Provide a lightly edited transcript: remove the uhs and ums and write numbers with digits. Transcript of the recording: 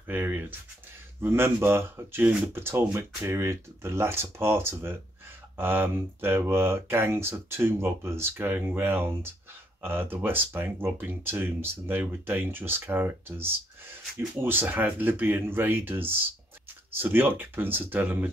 Period. Remember, during the Ptolemaic period, the latter part of it, there were gangs of tomb robbers going round the West Bank robbing tombs, and they were dangerous characters. You also had Libyan raiders. So the occupants of Delamere